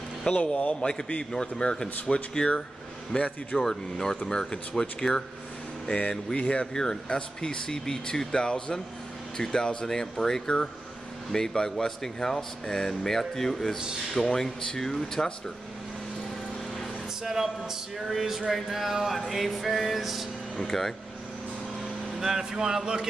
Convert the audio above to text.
Hello all, Mike Habib, North American Switchgear, Matthew Jordan, North American Switchgear, and we have here an SPCB 2000, 2000 amp breaker made by Westinghouse, and Matthew is going to test her. It's set up in series right now on A phase. Okay. And then if you want to look